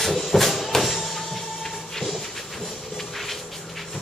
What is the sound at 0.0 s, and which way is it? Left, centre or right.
Music, centre.